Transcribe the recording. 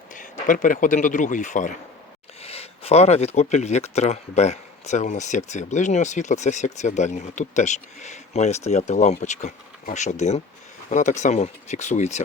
Тепер переходимо до другої фари. Фара від Opel Vectra B. Це у нас секція ближнього світла, це секція дальнього. Тут теж має стояти лампочка H1. Вона так само фіксується.